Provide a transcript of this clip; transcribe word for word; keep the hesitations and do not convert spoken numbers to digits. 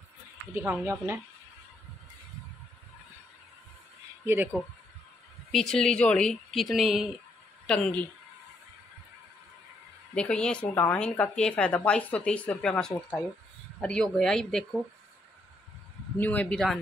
दिखाऊंगी आपने। ये देखो पिछली झोली कितनी टंगी। देखो ये सूट आवा है, इनका क्या फायदा, बाईस सौ तेईस सौ रुपया का सूट था यो, और यो गया ही देखो न्यू है बिरान।